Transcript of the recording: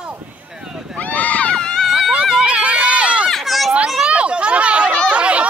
文濤過嚟，文濤。